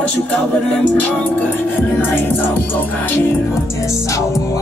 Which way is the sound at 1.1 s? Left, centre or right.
Centre.